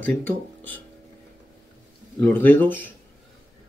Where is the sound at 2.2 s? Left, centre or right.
Centre.